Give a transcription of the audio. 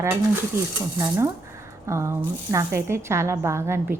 వారాల నుంచి తీసుకుంటున్నాను. నాకైతే చాలా బాగా అనిపించింది.